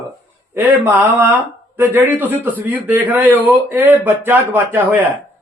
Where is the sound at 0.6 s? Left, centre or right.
Right.